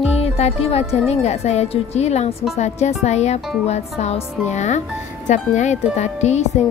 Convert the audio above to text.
Ini tadi wajannya nggak saya cuci, langsung saja saya buat sausnya. Capnya itu tadi sing.